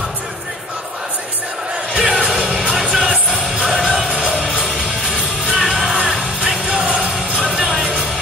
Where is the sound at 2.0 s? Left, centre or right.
Centre.